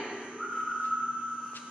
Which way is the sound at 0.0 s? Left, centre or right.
Centre.